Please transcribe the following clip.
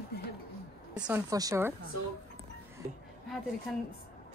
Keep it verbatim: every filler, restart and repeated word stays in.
This one for sure. Maxaa tiri kan?